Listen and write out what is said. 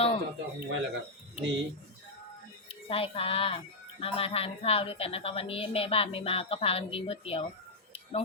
เจาะหูไว้แล้วก็หนี ใช่ค่ะ มาทานข้าวด้วยกันนะคะ วันนี้แม่บ้านไม่มาก็พากันกินก๋วยเตี๋ยว น้อง